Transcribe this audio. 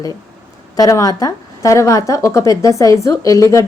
తర్వాత ఒక పెద్ద సైజు ఎల్లిగడ్డ.